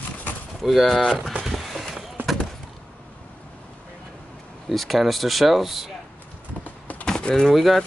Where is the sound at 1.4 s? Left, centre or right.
Centre.